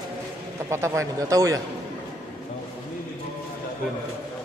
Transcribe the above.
Tempat apa ini? Gak tahu ya. Buntu.